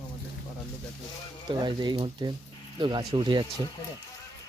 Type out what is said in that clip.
তো গাইজ, এই মুহূর্তে তো গাছে উঠে যাচ্ছে।